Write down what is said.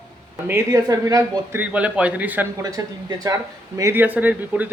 মেহেদী হাসান মিরাজ 32 বলে 35 রান করেছে, 3টে 4। মেহেদী হাসানের বিপরীতে।